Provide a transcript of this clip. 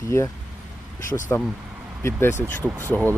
Є щось там під 10 штук всього.